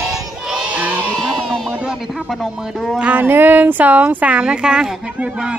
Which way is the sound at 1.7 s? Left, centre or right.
Centre.